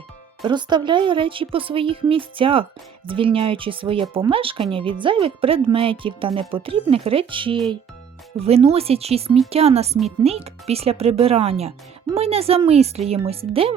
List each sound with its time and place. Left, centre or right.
0.4 s speech: centre